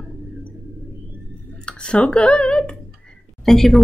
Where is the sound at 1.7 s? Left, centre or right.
Centre.